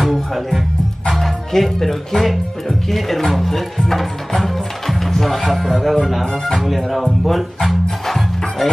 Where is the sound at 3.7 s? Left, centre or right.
Centre.